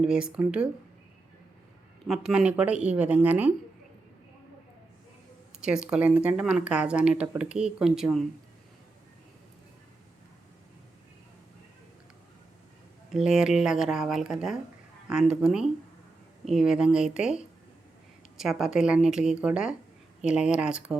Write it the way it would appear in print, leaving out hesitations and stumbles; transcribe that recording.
వేసుకుంటూ మొత్తం అన్నీ కూడా ఈ విధంగానే చేసుకోవాలి. ఎందుకంటే మన కాజా అనేటప్పటికి కొంచెం లేయర్లాగా రావాలి కదా, అందుకని ఈ విధంగా అయితే చపాతీలన్నిటికీ కూడా ఇలాగే రాసుకోవాలి.